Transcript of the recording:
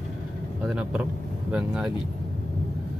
അതിനപ്പുറം വെങ്ങാലി.